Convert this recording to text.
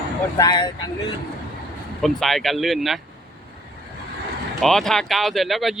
พ่นทรายกันลื่น พ่นทรายกันลื่นนะ อ๋อทากาวเสร็จแล้วก็